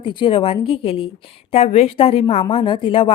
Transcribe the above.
तिची रवानगी केली. त्या वेशधारी मामानं तिला.